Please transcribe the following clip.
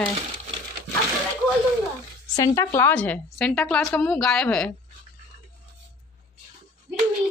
अब तो मैं खोल दूंगा। सेंटा क्लॉज है, सेंटा क्लॉज का मुंह गायब है।